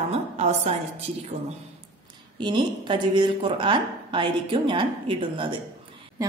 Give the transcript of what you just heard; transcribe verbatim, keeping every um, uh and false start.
അവസാനിച്ചിരിക്കുന്നു. ഇനി തജ്വീദുൽ ഖുർആൻ ആയിരിക്കും ഞാൻ ഇടുന്നത്.